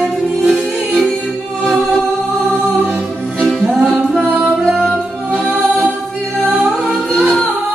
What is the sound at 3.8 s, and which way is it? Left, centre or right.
Music, centre.